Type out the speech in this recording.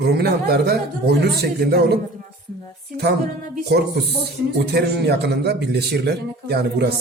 Ruminantlarda boynuz şeklinde olup tam korpus uterinin yakınında birleşirler. Yani burası.